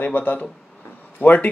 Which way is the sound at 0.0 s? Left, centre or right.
Left.